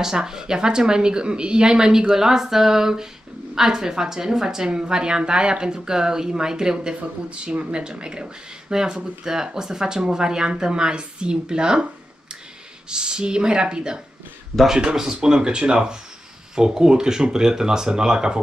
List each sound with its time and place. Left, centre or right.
0.0 s a woman's voice: centre
12.9 s a woman's voice: right